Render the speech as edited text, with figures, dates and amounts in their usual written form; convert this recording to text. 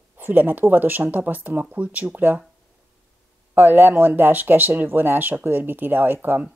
Fülemet óvatosan tapasztom a kulcslyukra. A lemondás keserű vonása görbíti le ajkam.